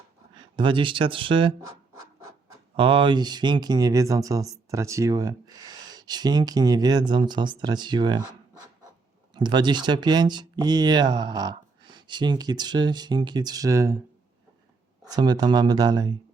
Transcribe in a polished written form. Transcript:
23. Oj, świnki nie wiedzą, co straciły. Świnki nie wiedzą, co straciły. 25. Ja. Świnki 3, świnki 3. Co my tam mamy dalej?